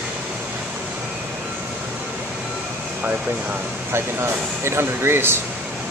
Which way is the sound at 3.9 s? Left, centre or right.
Right.